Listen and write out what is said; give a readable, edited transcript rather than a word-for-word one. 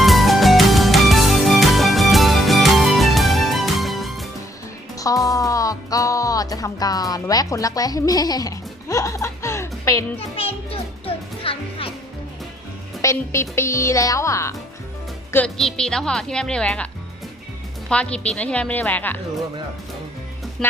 พ่อก็จะทำการแวะขนรักแร้ให้แม่ เป็น จะเป็นจุดจุดขันขัน เป็นปีๆแล้วอ่ะ เกิดกี่ปีนะพ่อที่แม่ไม่ได้แว็กอ่ะพ่อกี่ปีนะที่แม่ไม่ได้แว็กอ่ะ ไม่รู้อะแม่ น